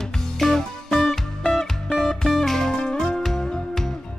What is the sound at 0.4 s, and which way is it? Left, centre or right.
Music, centre.